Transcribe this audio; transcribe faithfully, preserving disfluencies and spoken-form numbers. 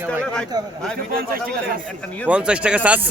পঞ্চাশ টাকা চাচ্ছে।